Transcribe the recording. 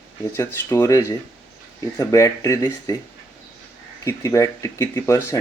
याच्यात स्टोरेज आहे. इथं बॅटरी दिसते, किती बॅटरी किती पर्सेंट.